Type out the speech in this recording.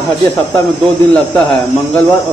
हटिया सप्ताह में 2 दिन लगता है, मंगलवार और।